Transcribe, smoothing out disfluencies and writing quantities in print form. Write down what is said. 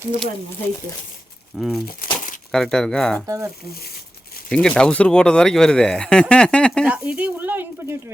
இங்க பாருங்க ஹைட்டு. ம், கரெக்டாக இருக்கா? கரெக்டாக தான் இருக்குங்க. எங்கே டவுசர் போடுறது வரைக்கும் வருதே. இதே உள்ள இன் பண்ணி விட்டுருவேன்.